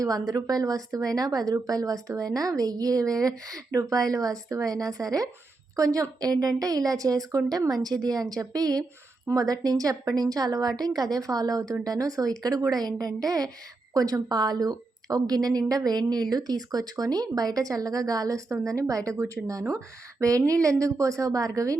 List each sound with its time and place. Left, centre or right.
0.0 s a woman's voice: right